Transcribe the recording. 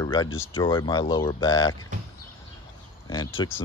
I destroyed my lower back and took some